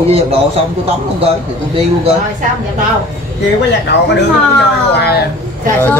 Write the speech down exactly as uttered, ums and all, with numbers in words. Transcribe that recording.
Giặt đồ xong tôi tắm luôn coi, thì tôi đi luôn coi. Rồi xong giặt đồ. Kêu có giặt đồ mà đưa cái mũi voi hoài. Rồi.